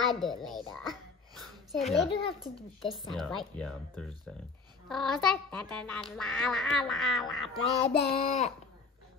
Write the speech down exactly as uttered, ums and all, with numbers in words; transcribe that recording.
I do it later. So Yeah. later have to do this side, right? Yeah, yeah, on Thursday.